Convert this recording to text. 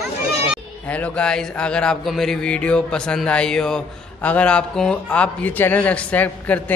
Hello guys, अगर आपको मेरी वीडियो पसंद आई हो, अगर आपको आप ये चैलेंज एक्सेप्ट करते।